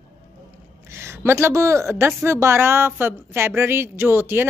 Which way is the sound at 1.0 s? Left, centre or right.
Right.